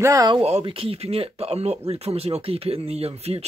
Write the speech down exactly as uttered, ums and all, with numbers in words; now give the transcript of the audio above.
Now I'll be keeping it, but I'm not really promising I'll keep it in the um, future.